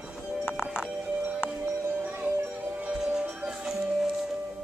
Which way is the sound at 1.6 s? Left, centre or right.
Right.